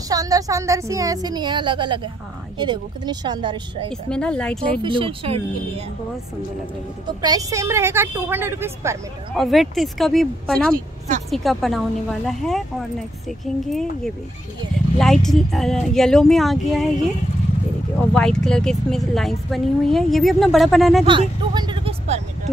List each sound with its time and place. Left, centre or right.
0.1 s a woman's voice: centre
3.9 s a woman's voice: centre
4.8 s speech: right
7.2 s a woman's voice: centre
9.4 s a woman's voice: centre
13.7 s a woman's voice: centre
18.1 s a woman's voice: centre
21.0 s speech: right